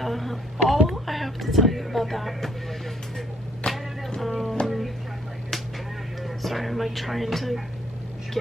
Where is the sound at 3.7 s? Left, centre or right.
Left.